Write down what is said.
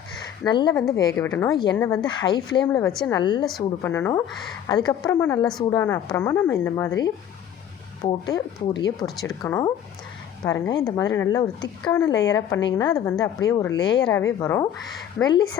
நல்லா வந்து வேக விடணும். எண்ணெய் வந்து ஹை ஃப்ளேமில் வச்சு நல்லா சூடு பண்ணணும். அதுக்கப்புறமா நல்லா சூடான அப்புறமா நம்ம இந்த மாதிரி போட்டு பூரியை பொரிச்செடுக்கணும். பாருங்கள், இந்த மாதிரி நல்ல ஒரு திக்கான லேயராக பண்ணிங்கன்னா அது வந்து அப்படியே ஒரு லேயராகவே வரும். மெல்லிசா.